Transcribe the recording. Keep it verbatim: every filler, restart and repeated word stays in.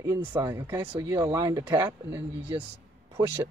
Inside, okay? So you align the tab and then you just push it.